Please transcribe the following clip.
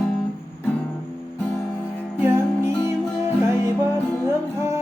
อย่างนี้เมื่อไรบ้านเมืองไท